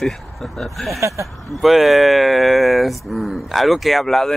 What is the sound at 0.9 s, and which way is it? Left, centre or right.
Speech, right.